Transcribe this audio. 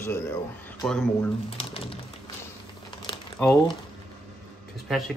Så jeg laver guacamole. Og Chris Patrick.